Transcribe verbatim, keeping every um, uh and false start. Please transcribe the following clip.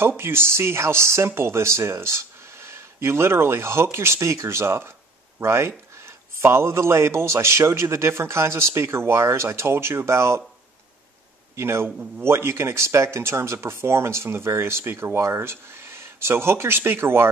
Hope you see how simple this is. You literally hook your speakers up, right? Follow the labels. I showed you the different kinds of speaker wires. I told you about, you know, what you can expect in terms of performance from the various speaker wires. So hook your speaker wires.